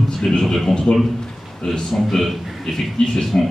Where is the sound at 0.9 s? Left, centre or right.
Left.